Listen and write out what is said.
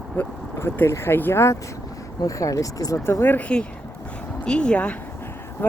Готель Хаят, Михайлівський Златоверхий і я.